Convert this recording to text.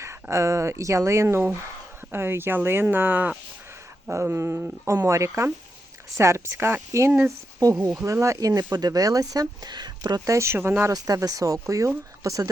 Ялина оморіка сербська, і не погуглила, і не подивилася про те, що вона росте високою. Посадила.